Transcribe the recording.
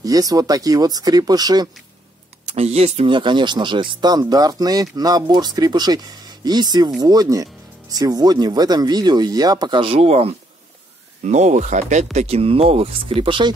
Есть вот такие вот скрепыши. Есть у меня, конечно же, стандартный набор скрепышей. И сегодня в этом видео я покажу вам новых, опять-таки новых скрепышей.